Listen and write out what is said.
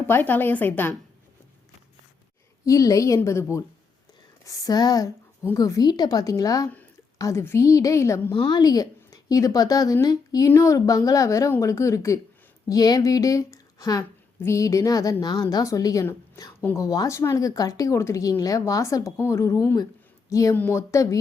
கடுப்பாய் தலையசைத்தான். இல்லை என்பது போல். சார், உங்கள் வீட்டை பார்த்தீங்களா? அது வீடே இல்லை, மாளிகை. இது பத்தாதுன்னு இன்னொரு பங்களா வேற உங்களுக்கு இருக்குது. ஏன் வீடு? வீடுன்னு அதை நான் தான் சொல்லிக்கணும். உங்கள் வாட்ச்மேனுக்கு கட்டி கொடுத்துருக்கீங்களே வாசல் பக்கம் ஒரு ரூமு. என் மொத்த